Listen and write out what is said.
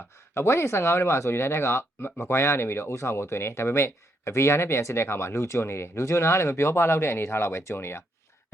အပွဲချိန်15မိနစ်မှာဆို United ကမကွိုင်းရနေပြီးတော့ဦးဆောင်ကိုသွင်းတယ်။ဒါပေမဲ့ VAR နဲ့ပြန်စစ်တဲ့အခါမှာလူကျွံနေတယ်။လူကျွံတာကလည်းမပြောပလောက်တဲ့အနေအထားလောက်ပဲကျွံနေတာ။